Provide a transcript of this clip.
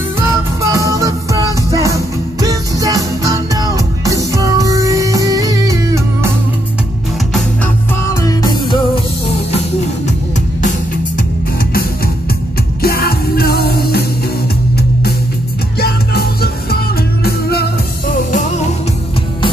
Love for the first time. This time I know it's for real. I'm falling in love. God knows I'm falling in love.